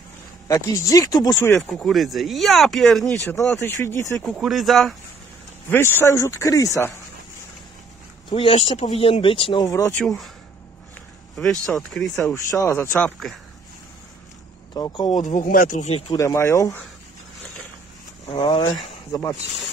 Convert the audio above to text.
Jakiś dzik tu buszuje w kukurydzy. Ja pierniczę, to na tej świdnicy kukurydza wyższa już od Chrisa. Tu jeszcze powinien być na uwrociu wyższa od Chrisa, już trzeba za czapkę. To około 2 metrów niektóre mają. Ale zobaczcie.